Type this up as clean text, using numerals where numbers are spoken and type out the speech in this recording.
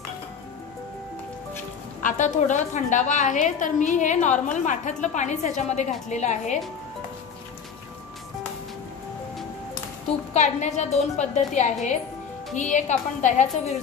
आता थोडं थंडावा आहे तर मी हे नॉर्मल माठातलं पाणीच ह्याच्यामध्ये घातलेलं आहे. तूप काढण्याच्या दोन पद्धती आहेत. ही एक आपण दह्याचं.